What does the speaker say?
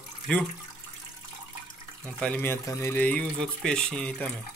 Viu? Vamos tá alimentando ele aí e os outros peixinhos aí também.